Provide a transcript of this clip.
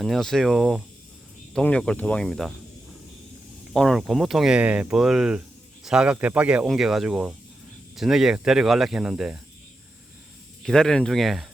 안녕하세요. 동력골 토방입니다. 오늘 고무통에 벌 사각 대박에 옮겨 가지고 저녁에 데려가려고 했는데 기다리는 중에